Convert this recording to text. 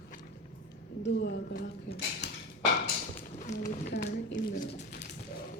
ദുആകളൊക്കെ അവർക്കാണ് ഇന്ന്.